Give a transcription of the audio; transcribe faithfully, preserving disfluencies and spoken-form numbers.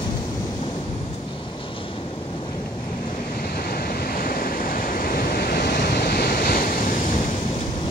(no speech)